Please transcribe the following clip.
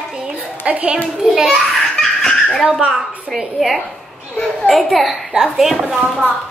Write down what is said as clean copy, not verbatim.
These. I came into this little box right here. Right there. That's the Amazon box.